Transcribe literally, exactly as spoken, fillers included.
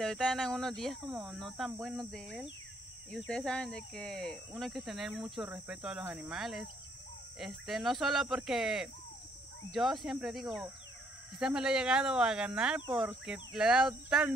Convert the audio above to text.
Ahorita andan unos días como no tan buenos de él. Y ustedes saben de que uno hay que tener mucho respeto a los animales. Este, no solo porque yo siempre digo, quizás me lo he llegado a ganar porque le he dado tan